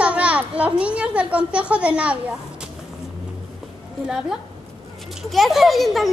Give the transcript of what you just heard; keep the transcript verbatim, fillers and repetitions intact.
Hablar los niños del Concejo de Navia. ¿Quién habla? ¿Qué es el ayuntamiento?